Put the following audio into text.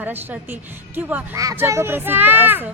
महाराष्ट्रातील किंवा जगप्रसिद्ध असं.